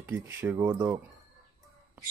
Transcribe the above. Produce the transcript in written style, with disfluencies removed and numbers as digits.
Aqui que chegou do.